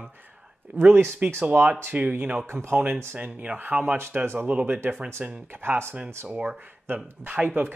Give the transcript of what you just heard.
Really speaks a lot to, you know, components and, you know, how much does a little bit difference in capacitance or the type of